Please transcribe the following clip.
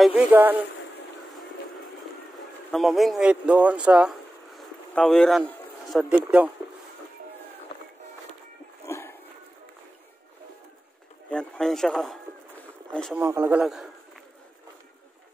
Kaibigan na mamingwit doon sa tawiran, sa deep down. Yan, ayun siya ka. Ayun siya mga kalagalag.